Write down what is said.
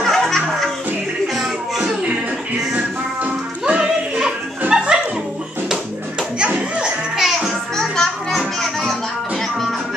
Yeah, look, the cat is still laughing at me. I know you're laughing at me, not